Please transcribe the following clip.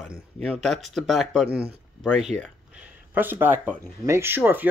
You know, that's the back button right here. Press the back button. Make sure if you're